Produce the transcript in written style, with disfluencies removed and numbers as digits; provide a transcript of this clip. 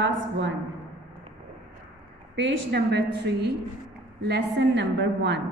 Class 1, page number 3, lesson number 1.